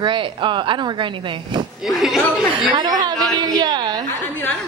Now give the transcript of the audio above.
I don't regret anything. I don't have any, yeah. I mean, I don't